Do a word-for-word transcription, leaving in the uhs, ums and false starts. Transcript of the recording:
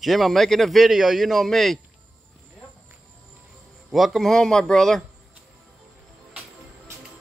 Jim, I'm making a video. You know me. Yep. Welcome home, my brother.